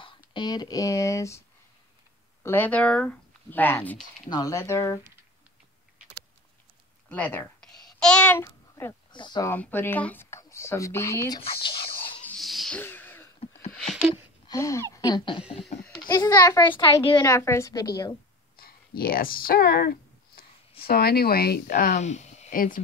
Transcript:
It is leather band. No, leather. And hold up, hold up. So I'm putting Guys, come some subscribe to my channel. beads. This is our first time doing our first video. Yes, sir. So anyway, it's